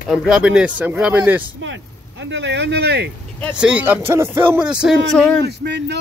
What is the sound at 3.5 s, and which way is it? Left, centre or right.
Speech, centre.